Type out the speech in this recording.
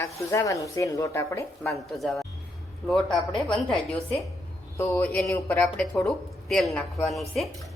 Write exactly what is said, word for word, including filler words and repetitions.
નાખતું જવાનું છે ને લોટ આપણે બાંધતો જવાનો. લોટ આપણે બંધાઈ ગયો છે, તો એની ઉપર આપણે થોડુંક તેલ નાખવાનું છે.